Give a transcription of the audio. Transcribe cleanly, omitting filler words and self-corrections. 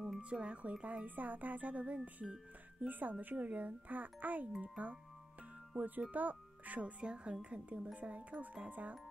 我们就来回答一下大家的问题。你想的这个人，他爱你吗？我觉得首先很肯定的先来告诉大家。